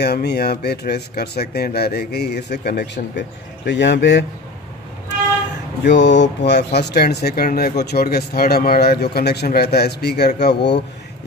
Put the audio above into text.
हम यहाँ पे ट्रेस कर सकते हैं डायरेक्ट ही इस कनेक्शन पे। तो यहाँ पे जो first and second को छोड़ के थर्ड हमारा जो कनेक्शन रहता है स्पीकर का, वो।